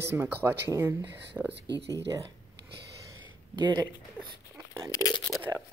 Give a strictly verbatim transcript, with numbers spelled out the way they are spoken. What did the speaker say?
This is my clutch hand, so it's easy to get it and do it without.